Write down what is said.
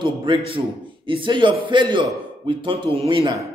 To breakthrough. He said your failure will turn to winner.